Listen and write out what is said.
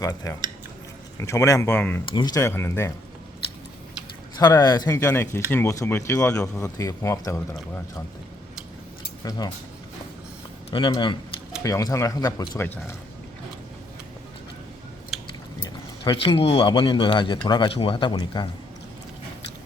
것 같아요. 저번에 한번 음식점에 갔는데 살아 생전에 계신 모습을 찍어줘서 되게 고맙다 그러더라고요, 저한테. 그래서 왜냐면 그 영상을 항상 볼 수가 있잖아요. 예. 저희 친구 아버님도 다 이제 돌아가시고 하다 보니까.